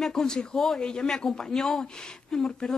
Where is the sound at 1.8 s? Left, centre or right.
Left.